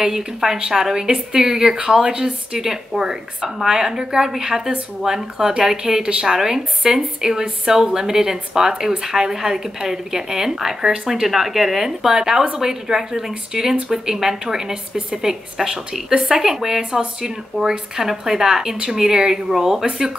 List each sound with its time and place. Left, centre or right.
0.0 s a woman's voice: centre
3.0 s a woman's voice: centre
16.3 s speech: centre